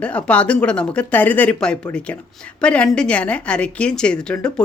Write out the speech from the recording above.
അപ്പോൾ അതും കൂടെ നമുക്ക് തരിതരിപ്പായി പൊടിക്കണം. അപ്പോൾ രണ്ടും ഞാൻ അരയ്ക്കുകയും ചെയ്തിട്ടുണ്ട്.